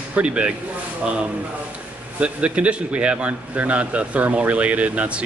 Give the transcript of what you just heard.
Pretty big. The conditions we have they're not thermal related, not